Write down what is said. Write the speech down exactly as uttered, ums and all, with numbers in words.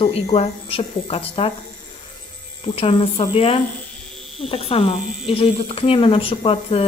Igłę przepłukać, tak? Płuczemy sobie. I tak samo, jeżeli dotkniemy na przykład.